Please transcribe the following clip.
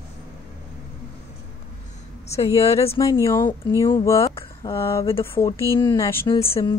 So here is my new work with the 14 national symbols.